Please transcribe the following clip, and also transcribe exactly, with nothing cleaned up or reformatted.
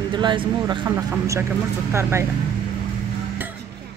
دلای از مو رقم رقم می‌شه که مر زودتر بیره.